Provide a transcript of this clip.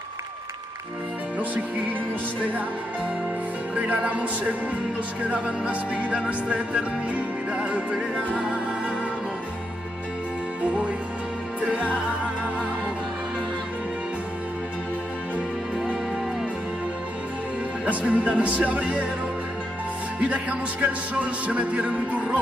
Nos dijimos te amo, regalamos segundos que daban más vida a nuestra eternidad. Te amo, hoy te amo. Las ventanas se abrieron y dejamos que el sol se metiera en tu rostro.